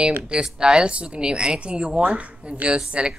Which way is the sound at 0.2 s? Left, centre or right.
Centre.